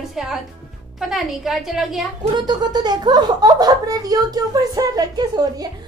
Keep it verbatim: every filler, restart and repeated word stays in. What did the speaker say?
से हाथ पता नहीं कहाँ चला गया। कुलू तो को तो देखो, ओ बाप रे, रियो के ऊपर सर रख के सो रही है।